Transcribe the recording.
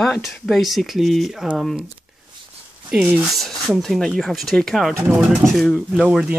That basically is something that you have to take out in order to lower the